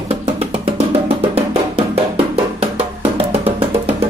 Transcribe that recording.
(no speech)